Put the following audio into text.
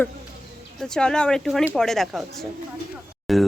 তো চলো আবার একটুখানি পরে দেখা হচ্ছে।